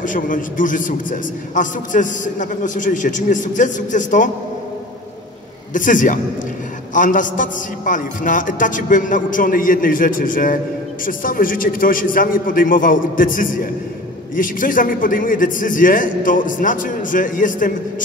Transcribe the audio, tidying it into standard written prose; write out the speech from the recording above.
Osiągnąć duży sukces. A sukces na pewno słyszeliście. Czym jest sukces? Sukces to decyzja. A na stacji paliw, na etacie byłem nauczony jednej rzeczy, że przez całe życie ktoś za mnie podejmował decyzję. Jeśli ktoś za mnie podejmuje decyzję, to znaczy, że jestem